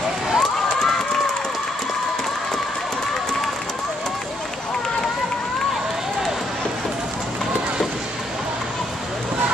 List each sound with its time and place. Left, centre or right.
0.4 s run: centre